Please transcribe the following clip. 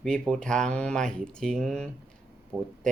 vibudhaṃ mahiddhiṃ,